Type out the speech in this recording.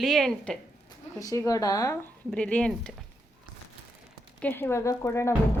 Brilliant ಖುಷಿಗೌಡ, brilliant. Okay, ಇವಾಗ ಕೊಡೋಣ ಬನ್ನಿ.